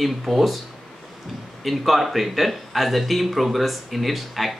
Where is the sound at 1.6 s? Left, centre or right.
Centre.